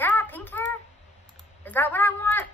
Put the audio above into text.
Yeah, pink hair? Is that what I want?